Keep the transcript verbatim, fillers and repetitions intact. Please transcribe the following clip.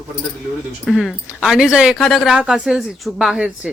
पर्यंत डिलिव्हरी देऊ शकतो. हम्म. आणि जर एखादा ग्राहक असेल इच्छुक बाहेरचे.